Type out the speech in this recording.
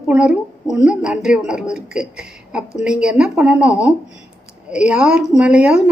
உணர்வு ஒன்று, நன்றி உணர்வு இருக்குது. அப்போ நீங்கள் என்ன பண்ணணும், யாருக்கு மேலேயாவது.